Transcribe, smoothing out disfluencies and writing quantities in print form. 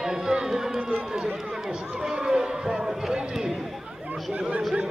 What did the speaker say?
Bij 5 minuten is het inmiddels 2-0 voor het G-team.